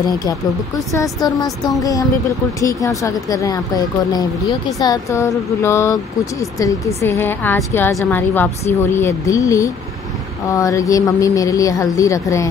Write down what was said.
रहे हैं कि आप लोग बिल्कुल स्वस्थ और मस्त होंगे। हम भी बिल्कुल ठीक हैं और स्वागत कर रहे हैं आपका एक और नए वीडियो के साथ। और व्लॉग कुछ इस तरीके से है। आज के आज हमारी वापसी हो रही है दिल्ली और ये मम्मी मेरे लिए हल्दी रख रहे हैं।